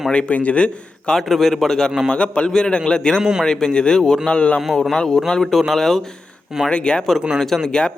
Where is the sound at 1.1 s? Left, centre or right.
Centre.